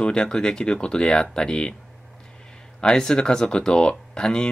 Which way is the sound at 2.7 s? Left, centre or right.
Centre.